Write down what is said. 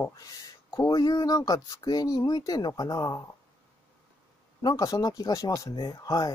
こういうなんか机に向いてんのかな。なんかそんな気がしますね。はい。